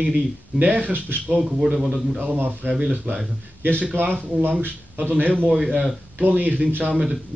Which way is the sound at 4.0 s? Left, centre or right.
Right.